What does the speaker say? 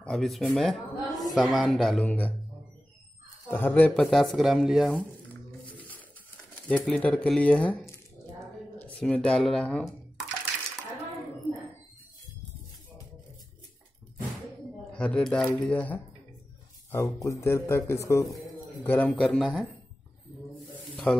अब इसमें मैं सामान डालूंगा। तो हर्रे 50 ग्राम लिया हूँ, 1 लीटर के लिए है। इसमें डाल रहा हूँ। हर्रे डाल दिया है। अब कुछ देर तक इसको गर्म करना है।